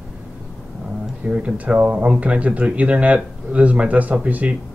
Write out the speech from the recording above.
Here you can tell I'm connected through Ethernet. This is my desktop PC.